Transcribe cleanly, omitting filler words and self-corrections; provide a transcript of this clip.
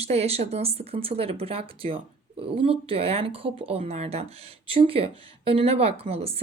Yaşadığın sıkıntıları bırak diyor. Unut diyor, yani kop onlardan. Çünkü önüne bakmalısın.